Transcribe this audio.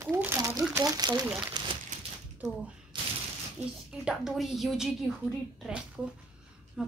वो फैब्रिक बहुत सही है। तो इस इटाडोरी यूजी की हुडी ड्रेस को मैं।